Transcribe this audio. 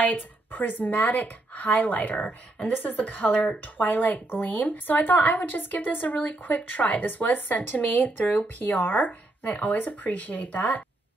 Prismatic Highlighter, and this is the color Twilight Gleam. So I thought I would just give this a really quick try. This was sent to me through PR, and I always appreciate that.